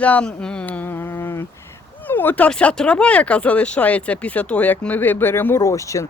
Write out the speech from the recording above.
Ну, та вся трава, яка залишається після того, як ми виберемо розчин.